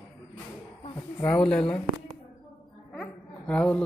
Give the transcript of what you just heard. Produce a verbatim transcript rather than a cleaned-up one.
ರಾಹುಲ್ ಎಲ್ಲ ರಾಹುಲ್.